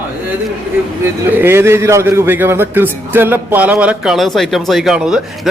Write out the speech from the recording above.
ഏത് ഏജിലെ ആൾക്കാർക്ക് ഉപയോഗിക്കാൻ പറ്റുന്ന ക്രിസ്റ്റലിലെ പല പല കളേഴ്സ് ഐറ്റംസ് ആയി കാണുന്നത്.